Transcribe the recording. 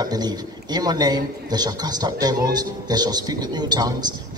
Believe. In my name they shall cast out devils, they shall speak with new tongues.